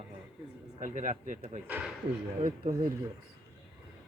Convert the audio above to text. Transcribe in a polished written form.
কালকে রাত্রে একটা পাইছি। ওই তো মির্গে।